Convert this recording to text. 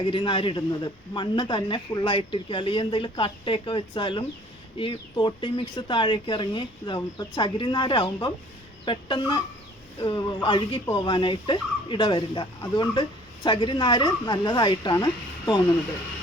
ചകിരിനാരിടുന്നത്. മണ്ണ് തന്നെ ഫുള്ളായിട്ടിരിക്കുക, അല്ലെങ്കിൽ എന്തെങ്കിലും കട്ടയൊക്കെ വെച്ചാലും ഈ പോട്ടി മിക്സ് താഴേക്ക് ഇറങ്ങി ഇതാവും. ഇപ്പം ചകിരിനാരാകുമ്പം പെട്ടെന്ന് അഴുകി പോവാനായിട്ട് ഇടവരില്ല. അതുകൊണ്ട് ചകിരിനാര് നല്ലതായിട്ടാണ് തോന്നുന്നത്.